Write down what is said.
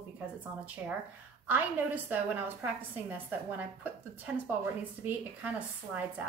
Because it's on a chair. I noticed though when I was practicing this that when I put the tennis ball where it needs to be, it kind of slides out.